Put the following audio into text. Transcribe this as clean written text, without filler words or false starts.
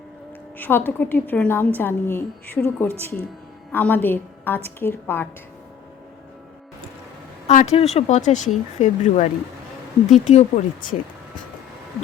শতকোটি প্রণাম জানিয়ে শুরু করছি আমাদের আজকের পাঠ। 1885 ফেব্রুয়ারি, দ্বিতীয় পরিচ্ছেদ।